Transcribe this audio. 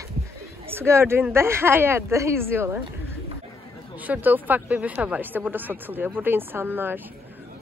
Su gördüğünde her yerde yüzüyorlar. Şurada ufak bir büfe var. İşte burada satılıyor. Burada insanlar.